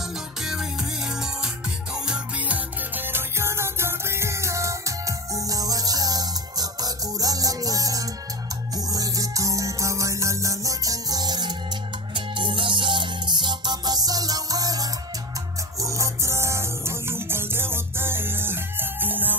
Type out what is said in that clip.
Lo que vivimos, tú me olvidaste, pero yo no te olvido. Una bachata pa' curar la pena, un reggaetón pa' bailar la noche entera, una salsa pa' pasarla buena, unos tragos y un par de botellas. Una